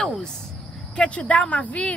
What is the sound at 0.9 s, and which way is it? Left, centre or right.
Speech, left.